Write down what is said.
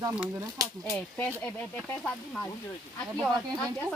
Da manga, né, Fátima? É pesado demais. Aqui, ó, aqui essa.